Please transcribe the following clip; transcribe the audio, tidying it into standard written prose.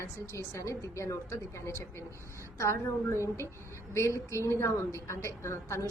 Cancel చేశానని దివ్య నోట్తో దివ్యానే చెప్పింది. Third రౌండ్లో ఏంటి, వేలు క్లీన్గా ఉంది అంటే తను.